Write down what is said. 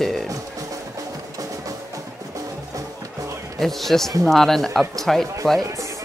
It's just not an uptight place.